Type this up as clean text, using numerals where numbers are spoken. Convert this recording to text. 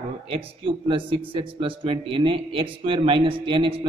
X cube plus 6x plus 20 એને x square minus 10x.